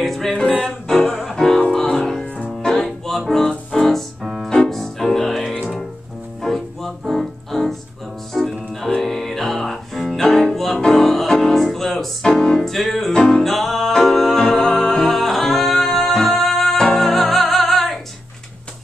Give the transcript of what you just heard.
Remember how our night walk brought us close tonight. Night walk brought us close tonight. Our night walk brought us close tonight.